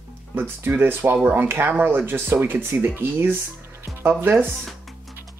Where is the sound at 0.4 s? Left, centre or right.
Right.